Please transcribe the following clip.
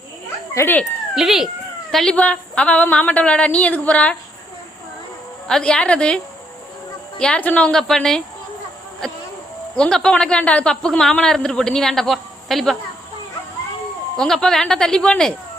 Ready Livy, தள்ளி போ. அவ அவ மாமாட்ட விளையாடா, நீ எதுக்கு போறா? அது யார்? அது யார் சொன்னா உங்க அப்பான்னு? உங்க அப்பா உனக்கு வேண்டாம், அது பப்புக்கு மாமனா இருந்துட்டு போட்டு. நீ வேண்டாம் போ, தள்ளி போ. உங்க அப்பா வேண்டாம், தள்ளி போன்னு.